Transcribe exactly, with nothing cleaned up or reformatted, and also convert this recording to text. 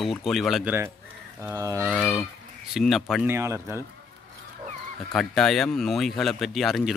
ஊர்கோழி வளர்க்குற சின்ன பண்ணையாளர்கள் கட்டாயம் நோய்களை பற்றி அறிஞ்சிருக்கணும்.